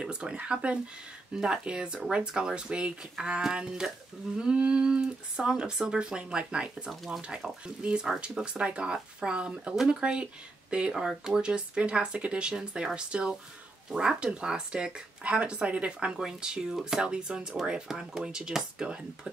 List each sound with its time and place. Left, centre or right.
0.0 s speech: centre
4.4 s speech: right
16.2 s speech: centre